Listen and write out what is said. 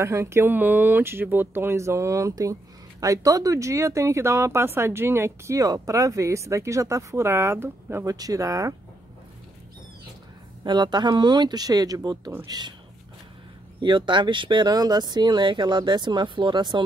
Arranquei um monte de botões ontem. Aí todo dia eu tenho que dar uma passadinha aqui, ó, pra ver. Esse daqui já tá furado, já vou tirar. Ela tava muito cheia de botões. E eu tava esperando assim, né, que ela desse uma floração.